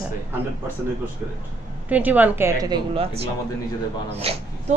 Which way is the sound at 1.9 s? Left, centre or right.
Centre.